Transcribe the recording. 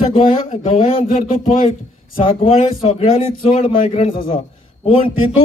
गोंयांत जर तूं पळयत, सांकवाळे सगळ्यांनी चड मायग्रंट्स आसा, पूण तितून.